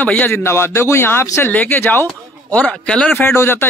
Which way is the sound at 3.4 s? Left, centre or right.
Left.